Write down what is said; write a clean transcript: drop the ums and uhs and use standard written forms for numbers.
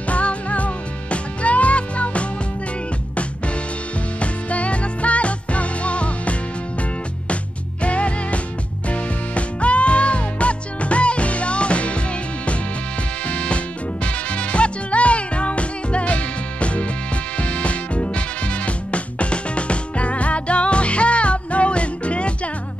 Oh no, I just don't wanna see. Stand the sight of someone getting, oh, what you laid on me, what you laid on me, baby. Now I don't have no intention.